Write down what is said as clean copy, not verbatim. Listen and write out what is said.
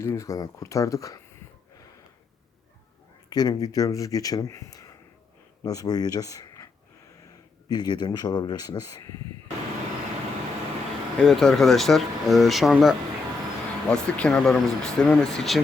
Bildiğimiz kadar kurtardık. Gelin videomuzu geçelim. Nasıl boyayacağız? Bilgi edinmiş olabilirsiniz. Evet arkadaşlar, şu anda lastik kenarlarımızın pislememesi için.